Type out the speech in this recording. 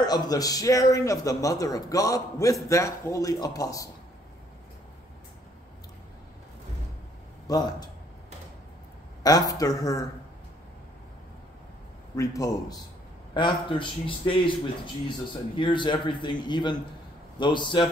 Of the sharing of the Mother of God with that holy apostle. But after her repose, after she stays with Jesus and hears everything, even those 7